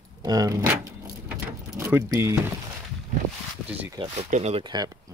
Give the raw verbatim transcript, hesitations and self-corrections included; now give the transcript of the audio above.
Um, could be a dizzy cap. I've got another cap.